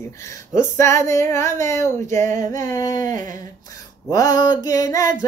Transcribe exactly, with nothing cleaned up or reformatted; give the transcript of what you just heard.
Osanirame ujeme. Wogene.